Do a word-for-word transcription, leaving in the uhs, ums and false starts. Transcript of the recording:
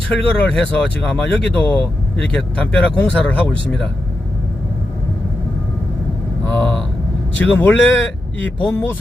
철거를 해서 지금 아마 여기도 이렇게 담벼락 공사를 하고 있습니다. 아, 지금 원래 이 본 모습.